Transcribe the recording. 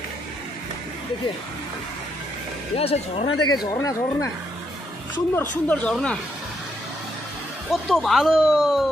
देखिए यहाँ से झरना, देखिए झरना, झरना, सुन्दर सुन्दर झरना, কত ভালো।